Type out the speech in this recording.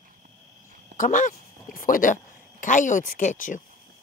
Come on, before the coyotes get you.